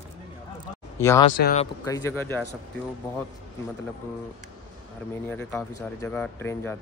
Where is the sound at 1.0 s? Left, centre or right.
Centre.